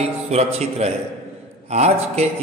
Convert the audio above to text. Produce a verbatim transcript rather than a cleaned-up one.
सुरक्षित रहे। आज के।